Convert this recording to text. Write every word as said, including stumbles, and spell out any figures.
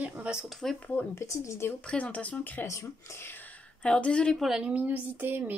On va se retrouver pour une petite vidéo présentation de création. Alors désolée pour la luminosité, mais